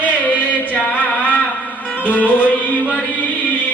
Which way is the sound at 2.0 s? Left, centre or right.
Left.